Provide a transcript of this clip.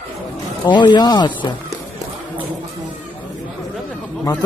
O ja cię.